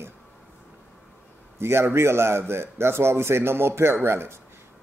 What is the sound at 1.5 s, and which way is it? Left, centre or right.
A man's voice, right.